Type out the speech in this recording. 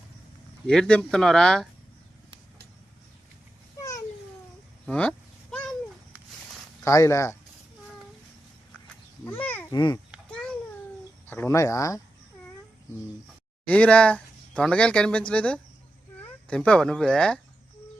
ఏడు తెంపుతున్నావురా? ఆ? కాయలా? అక్కడ ఉన్నాయా? ఏరా, దొండకాయలు కనిపించలేదు, తెంపావా నువ్వే?